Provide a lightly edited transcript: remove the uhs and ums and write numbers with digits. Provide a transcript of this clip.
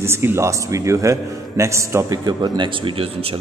इसकी last video है। Next topic के ऊपर नेक्स्ट वीडियो इंशाल्लाह।